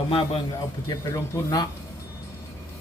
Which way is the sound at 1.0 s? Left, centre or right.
Left.